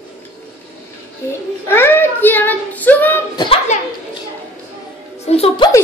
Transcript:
Et eux qui arrêtent souvent pas de. Ce ne sont pas des